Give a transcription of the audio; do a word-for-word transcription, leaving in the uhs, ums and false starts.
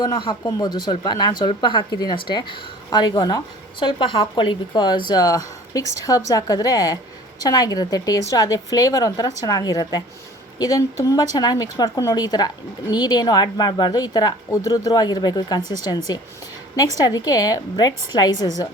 ಹಾಕ್ಕೊಬೋದು ಸ್ವಲ್ಪ, ನಾನು ಸ್ವಲ್ಪ ಹಾಕಿದ್ದೀನಿ ಅಷ್ಟೇ. ಆರಿಗೋನೋ ಸ್ವಲ್ಪ ಹಾಕ್ಕೊಳ್ಳಿ, because mixed herbs ಹಾಕಿದ್ರೆ ಚೆನ್ನಾಗಿರುತ್ತೆ ಟೇಸ್ಟು, ಅದೇ ಫ್ಲೇವರ್ ಒಂಥರ ಚೆನ್ನಾಗಿರುತ್ತೆ. ಇದನ್ನು ತುಂಬ ಚೆನ್ನಾಗಿ ಮಿಕ್ಸ್ ಮಾಡ್ಕೊಂಡು ನೋಡಿ, ಈ ಥರ ನೀರೇನು ಆ್ಯಡ್ ಮಾಡಬಾರ್ದು, ಈ ಥರ ಉದುರುದ್ರುವಾಗಿರಬೇಕು ಈ ಕನ್ಸಿಸ್ಟೆನ್ಸಿ. ನೆಕ್ಸ್ಟ್ ಅದಕ್ಕೆ ಬ್ರೆಡ್ ಸ್ಲೈಸಸ್.